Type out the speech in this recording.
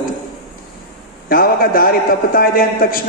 ಯಾವಾಗ ದಾರಿ ತಪ್ಪುತ್ತಾ ಇದೆ ಅಂದ ತಕ್ಷಣ.